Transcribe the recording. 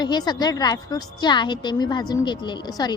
हे सगळे ड्रायफ्रूट्स जे आहेत ते मी भाजून घेतलेले, सॉरी.